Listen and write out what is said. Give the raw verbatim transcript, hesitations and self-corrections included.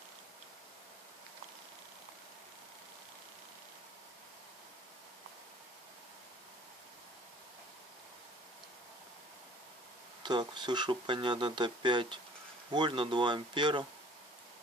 Так, все, что понятно, это пять вольт на два ампера.